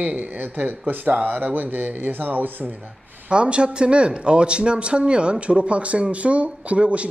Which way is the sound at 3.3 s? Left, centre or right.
Right.